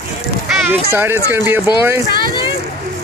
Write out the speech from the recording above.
You excited it's going to be a boy? Brother?